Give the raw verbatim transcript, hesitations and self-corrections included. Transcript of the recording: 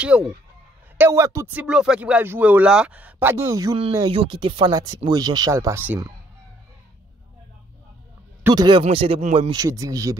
Ou. E ouais tout ti blofè qui pral jouer là, pas gen youn nan yo qui te fanatique Moïse Jean Charles passé. Tout rêve moi c'était pour moi monsieur diriger.